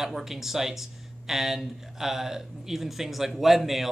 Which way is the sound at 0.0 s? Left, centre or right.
Centre.